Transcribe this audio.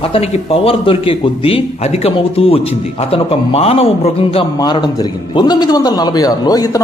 అతనికి పవర్ దొరికే కొద్దీ అధికమవుతూ వచ్చింది. అతను ఒక మానవ మృగంగా మారడం జరిగింది. 1946లో ఇతను